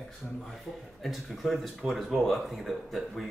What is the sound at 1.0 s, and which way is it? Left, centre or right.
Speech, centre.